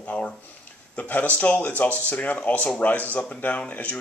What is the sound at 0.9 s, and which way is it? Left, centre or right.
Speech, left.